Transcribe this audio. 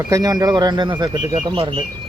കഴിഞ്ഞ വണ്ടികൾ കുറേ ഉണ്ടെന്ന് സെക്രട്ടറി ചേട്ടൻ പറഞ്ഞിട്ടുണ്ട്.